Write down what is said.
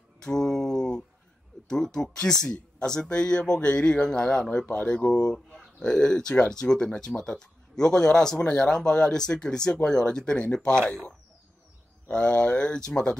To Kisii, ase teiyo ebogeiri iga ng'a iga no epara ego chigari chigotenena chimatatu. Igo okonyora ase buna Nyaramba iga aria ase ekerisia kwanyora chiteneine para igoro. Chimatatu.